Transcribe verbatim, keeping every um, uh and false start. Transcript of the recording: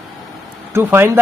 To find the